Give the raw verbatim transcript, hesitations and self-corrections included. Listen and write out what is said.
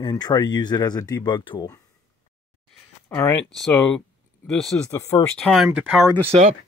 and try to use it as a debug tool. All right, so this is the first time to power this up.